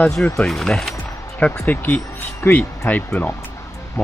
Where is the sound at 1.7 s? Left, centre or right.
Left.